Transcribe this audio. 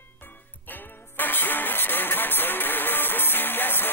Oh, fuck you, ich denk grad so.